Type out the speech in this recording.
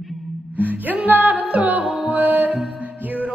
You're not a throwaway. You